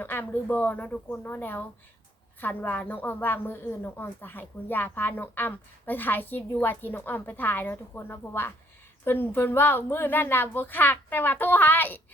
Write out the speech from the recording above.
น้องอ้ำหรือบ่เนาะทุกคนเนาะแล้ว คันว่าน้องอ้อมว่างมื้ออื่นน้องอ้อมจะให้คุณย่าพาน้องอ้ำไปถ่ายคลิปอยู่วัดที่น้องอ้อมไปถ่ายเนาะทุกคนเนาะเพราะว่าเพิ่นว่ามื้อนั้นน่ะบ่คักแต่ว่าโทรหา